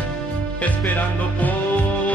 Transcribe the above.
Esperando por.